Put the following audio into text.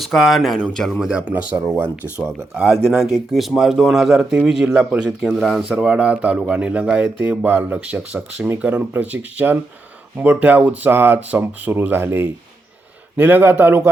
नमस्कार, ज्ञानयोग चॅनलमध्ये आपणा सर्वांचे स्वागत. आज दिनांक 21 मार्च 2023, जिल्हा परिषद केंद्र आन्सरवाडा, तालुका निलंगा येथे बालरक्षक सक्षमीकरण प्रशिक्षण मोठ्या उत्साहात सुरू झाले. निलंगा तालुका.